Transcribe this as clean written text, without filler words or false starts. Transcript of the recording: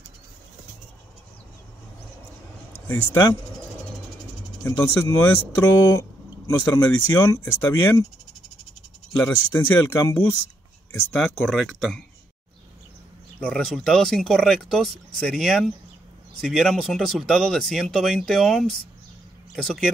Ahí está. Entonces nuestra medición está bien. La resistencia del CAN bus está correcta. Los resultados incorrectos serían si viéramos un resultado de 120 ohms. Eso quiere